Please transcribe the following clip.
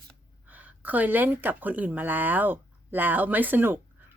เคยเล่นกับคนอื่นมาแล้ว แล้วไม่สนุก